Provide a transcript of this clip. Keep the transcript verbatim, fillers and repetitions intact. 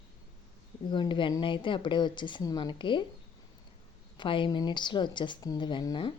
ఇదిగోండి, వెన్న అయితే అప్పుడే వచ్చేసింది మనకి. ఫైవ్ మినిట్స్లో వచ్చేస్తుంది వెన్న.